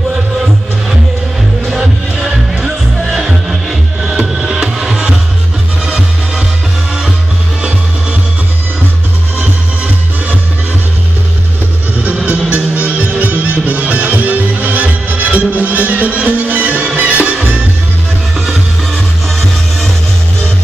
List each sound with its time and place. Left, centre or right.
1.7 s music: centre
12.5 s music: right